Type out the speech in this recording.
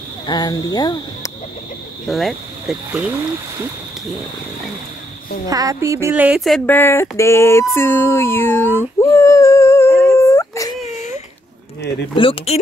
And yeah, let the day begin. Happy belated birthday to you. Woo! Look.